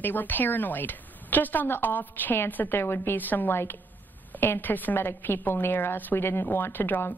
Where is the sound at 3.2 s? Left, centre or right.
Left.